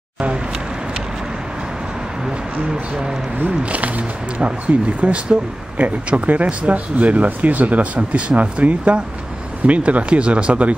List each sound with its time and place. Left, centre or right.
2.7 s speech: centre
3.4 s speech: right